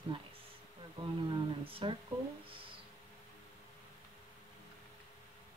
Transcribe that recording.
Nice. We're going around in circles.